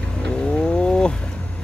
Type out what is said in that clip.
โอ้